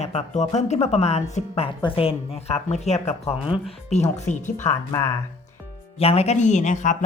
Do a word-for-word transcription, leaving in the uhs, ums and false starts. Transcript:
ปรับตัวเพิ่มขึ้นมาประมาณ สิบแปดเปอร์เซ็นต์นะครับเมื่อเทียบกับของปี หกสิบสี่ ที่ผ่านมา อย่างไรก็ดีนะครับ